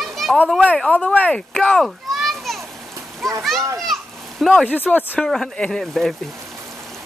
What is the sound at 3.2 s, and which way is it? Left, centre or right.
Speech, centre.